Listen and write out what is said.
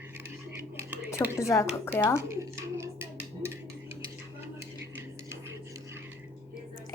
Çok güzel kokuyor.